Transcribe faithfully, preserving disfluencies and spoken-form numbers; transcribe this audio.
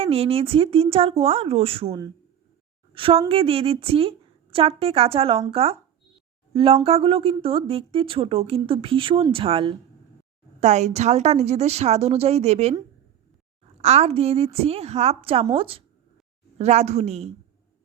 নিয়ে নিয়েছি তিন চার কোয়া রসুন, সঙ্গে দিয়ে দিচ্ছি চারটে কাঁচা লঙ্কা। লঙ্কাগুলো কিন্তু দেখতে ছোট কিন্তু ভীষণ ঝাল, তাই ঝালটা নিজেদের স্বাদ অনুযায়ী দেবেন। আর দিয়ে দিচ্ছি হাফ চামচ রাঁধুনি।